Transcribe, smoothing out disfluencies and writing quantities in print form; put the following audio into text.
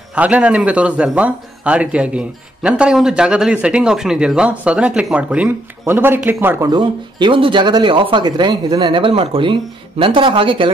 ಆಗಲೇ ನಾನು ನಿಮಗೆ ತೋರಿಸ್ದೆ ಅಲ್ವಾ, ಆ ರೀತಿಯಾಗಿ. ನಂತರ ಈ ಒಂದು ಜಾಗದಲ್ಲಿ ಸೆಟ್ಟಿಂಗ್ ಆಪ್ಷನ್ ಇದೆಯಲ್ವಾ, ಸೊ ಅದನ್ನ ಕ್ಲಿಕ್ ಮಾಡ್ಕೊಳ್ಳಿ. ಒಂದು ಬಾರಿ ಕ್ಲಿಕ್ ಮಾಡಿಕೊಂಡು ಈ ಒಂದು ಜಾಗದಲ್ಲಿ ಆಫ್ ಆಗಿದ್ರೆ ಇದನ್ನ ಎನೇಬಲ್ ಮಾಡ್ಕೊಳ್ಳಿ. ನಂತರ ಹಾಗೆ ಕೆಳಗಡೆ.